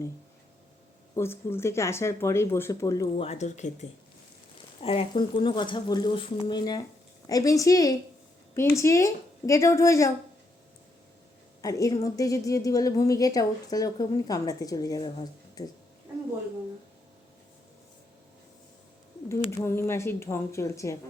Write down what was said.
ও school থেকে আসার পরেই বসে পড়লো ও আদর খেতে। আর এখন কোনো কথা বললে ও শুনবে না। এই পিন্সি, পিন্সি, গেট আউট হয়ে যাও। আর এর মধ্যে যদি যদি বলে ভূমি গেট আউট, তাহলে ওকে উনি কামড়াতে চলে যাবে হয়তো। আমি বলবো না। দুই ঢঙ্গি মাসির ঢং চলছে এখন।